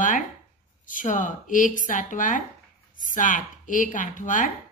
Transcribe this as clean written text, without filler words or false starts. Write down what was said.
વાર 6, 1 7 વાર 7, 1 8 વાર.